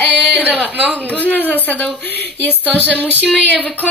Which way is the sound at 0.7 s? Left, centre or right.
Right.